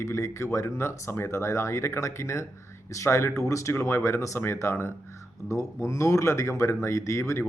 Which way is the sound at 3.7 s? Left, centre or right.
Left.